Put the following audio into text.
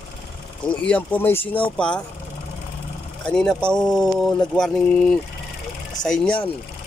Kung iyan po may singaw pa, kanina pa ho nag-warning sign yan.